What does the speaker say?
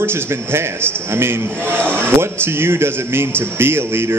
Torch has been passed. I mean, what to you does it mean to be a leader?